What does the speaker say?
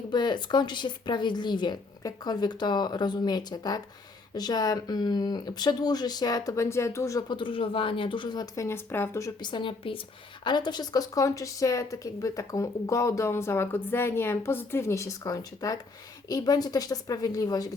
Jakby skończy się sprawiedliwie, jakkolwiek to rozumiecie, tak? Że przedłuży się, to będzie dużo podróżowania, dużo załatwiania spraw, dużo pisania pism, ale to wszystko skończy się tak jakby taką ugodą, załagodzeniem, pozytywnie się skończy, tak? I będzie też ta sprawiedliwość.